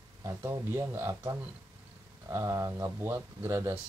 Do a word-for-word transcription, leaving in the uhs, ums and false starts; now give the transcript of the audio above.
Atau dia nggak akan uh, ngebuat gradasi.